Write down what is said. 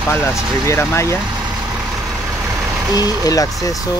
Palace Riviera Maya y el acceso.